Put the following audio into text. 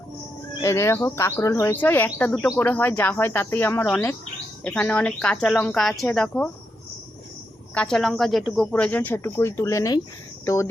এই দেখো কাঁকরোল হয়েছে, ওই একটা দুটো করে হয়, যা হয় তাতেই আমার অনেক। এখানে অনেক কাঁচা লঙ্কা আছে, দেখো কাঁচা লঙ্কা যেটুকু প্রয়োজন সেটুকুই তুলে নেই। তো।